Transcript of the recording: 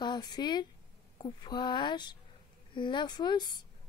کافر، کفار، لفظ۔